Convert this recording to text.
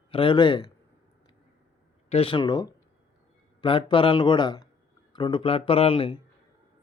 Railway స్టేషన్లో ప్లాట్ఫారాలను కూడా రెండు ప్లాట్ఫారాలని.